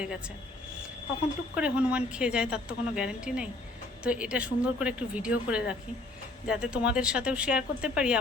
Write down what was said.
গেছে। কখন টুক করে হনুমান খেয়ে যায় তার তো কোনো গ্যারেন্টি নেই। তো এটা সুন্দর করে একটু ভিডিও করে রাখি, যাতে তোমাদের সাথেও শেয়ার করতে পারি।